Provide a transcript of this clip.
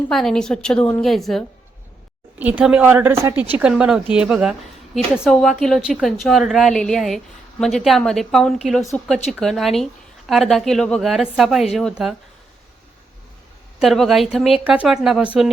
पाण्याने स्वच्छ धुवून घ्यायचं. इथं मी ऑर्डरसाठी चिकन बनवते आहे बघा. इथं 1.25 किलो चिकनची ऑर्डर आलेली आहे. म्हणजे त्यामध्ये 0.75 किलो सुक्कं चिकन आणि अर्धा किलो बघा रस्सा पाहिजे होता. तर बघा, इथं मी एकाच वाटणापासून.